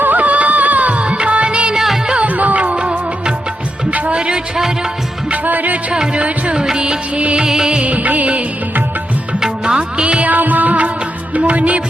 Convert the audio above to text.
মানে না তো মন, ঝরো ঝরো ঝরো ঝরো ঝরিছে তোমাকে আমার মনে।